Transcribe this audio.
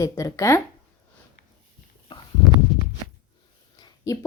சேர்த்துருக்கேன். இப்போ.